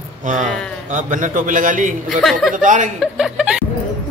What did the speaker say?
हाँ, बन्ना टोपी लगा ली, टोपी तो उतारेगी।